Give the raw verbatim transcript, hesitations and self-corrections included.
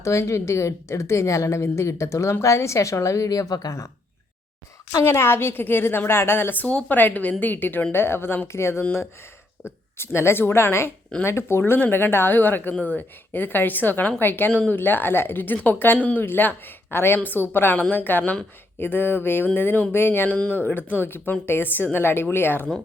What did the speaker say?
പത്ത് പതിനഞ്ച് മിനിറ്റ് എടുത്തു കഴിഞ്ഞാലാണ് വെന്ത് കിട്ടത്തുള്ളൂ. നമുക്ക് അതിന് ശേഷമുള്ള വീഡിയോ ഇപ്പോൾ കാണാം. അങ്ങനെ ആവിയൊക്കെ കയറി നമ്മുടെ അട നല്ല സൂപ്പറായിട്ട് വെന്ത് കിട്ടിയിട്ടുണ്ട്. അപ്പോൾ നമുക്കിനി അതൊന്ന്, നല്ല ചൂടാണേ, നന്നായിട്ട് പൊള്ളുന്നുണ്ട് കണ്ട് ആവി പറക്കുന്നത്. ഇത് കഴിച്ചു നോക്കണം. കഴിക്കാനൊന്നുമില്ല, അല്ല രുചി നോക്കാനൊന്നുമില്ല, അറിയാം സൂപ്പറാണെന്ന്. കാരണം ഇത് വേവുന്നതിന് മുമ്പേ ഞാനൊന്ന് എടുത്ത് നോക്കിയപ്പം ടേസ്റ്റ് നല്ല അടിപൊളിയായിരുന്നു.